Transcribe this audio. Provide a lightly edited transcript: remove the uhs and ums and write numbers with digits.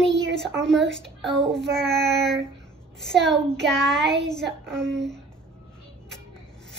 The year's almost over. So guys,